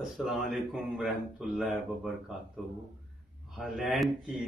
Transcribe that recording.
अस्सलाम वालेकुम रहमतुल्लाहि व बरकातुहू। हालैंड की।